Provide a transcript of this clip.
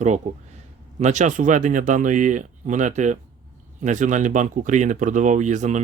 Року. На час уведення даної монети Національний банк України продавав її за